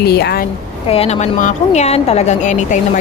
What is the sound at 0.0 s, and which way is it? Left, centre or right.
Speech, left.